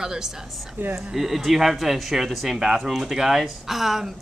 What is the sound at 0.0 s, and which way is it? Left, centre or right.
Speech, centre.